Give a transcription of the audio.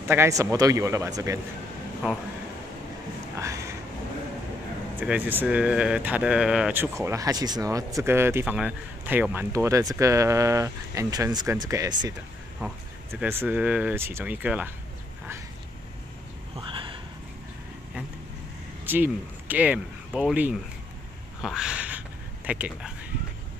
大概什么都有了吧，这边，哦，啊，这个就是它的出口了。它其实哦，这个地方呢，它有蛮多的这个 entrance 跟这个 exit 的，哦，这个是其中一个啦，啊，哇，gym、game、bowling，哇，太劲了。